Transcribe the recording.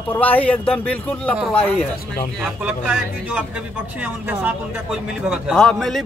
लापरवाही एकदम बिल्कुल लापरवाही है। आपको लगता है कि जो आपके विपक्षी हैं उनके साथ उनका कोई मिली भगत है? हाँ, मिली।